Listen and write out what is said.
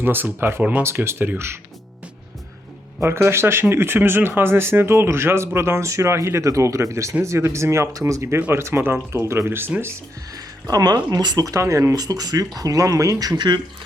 Nasıl performans gösteriyor. Arkadaşlar, şimdi ütümüzün haznesini dolduracağız. Buradan sürahiyle de doldurabilirsiniz ya da bizim yaptığımız gibi arıtmadan doldurabilirsiniz. Ama musluktan, yani musluk suyu kullanmayın çünkü